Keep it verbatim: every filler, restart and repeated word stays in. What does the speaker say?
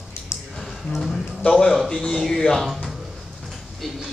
都会有定义域啊。定义。